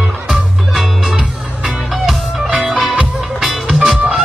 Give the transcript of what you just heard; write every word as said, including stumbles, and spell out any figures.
(no speech)